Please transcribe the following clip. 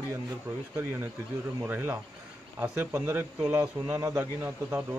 અંદર પ્રવેશ કરી અને તિજોરીમાં રહેલા આશરે 15 તોલા સોનાના દાગીના તથા 1.5.